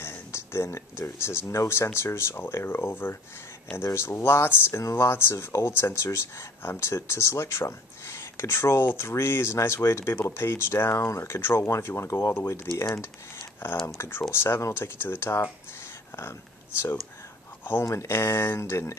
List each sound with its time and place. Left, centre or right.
0.0 s speech: left
13.8 s speech: left
17.6 s speech: left